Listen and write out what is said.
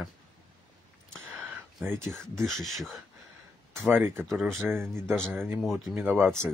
На этих дышащих тварей, которые уже даже не могут именоваться.